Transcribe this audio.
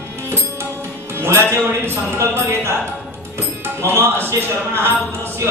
मुलाचे वडील संकल्प घेतात, मम अस्य शर्मणः पुत्रस्य.